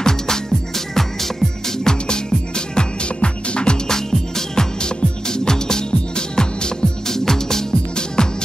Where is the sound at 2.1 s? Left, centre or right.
Left.